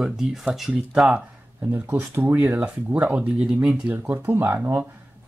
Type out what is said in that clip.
Di facilità nel costruire la figura o degli elementi del corpo umano.